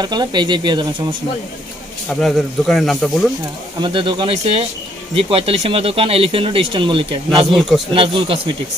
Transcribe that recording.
করলে পেজে পেয়ে যাবেন, সমস্যা নেই। আপনাদের দোকানের নামটা বলুন। হ্যাঁ, আমাদের দোকান হচ্ছে জি 45 নম্বর দোকান, elephant road, eastern Mallika, Nazmul cosmetics. Nazmul cosmetics.